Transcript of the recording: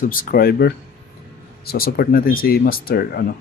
Subscriber. So support natin si Master.